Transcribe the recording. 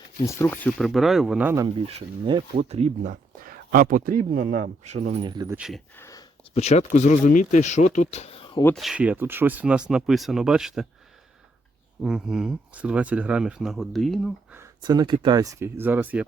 Інструкцію прибираю, вона нам більше не потрібна. А потрібно нам, шановні глядачі, спочатку зрозуміти, що тут от ще. Тут щось у нас написано, бачите? Угу. 120 грамів на годину. Це на китайський. Зараз я